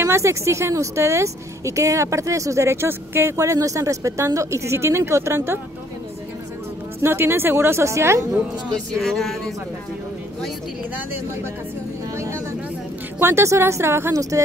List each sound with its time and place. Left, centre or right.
0.0 s speech: right
3.3 s speech: right
7.0 s a woman's voice: right
9.0 s speech: centre
13.2 s a woman's voice: right